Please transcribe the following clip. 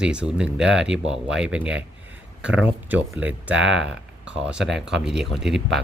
401เด้อที่บอกไว้เป็นไง ครบจบเลยจ้า ขอแสดงความยินดีคนที่ปาก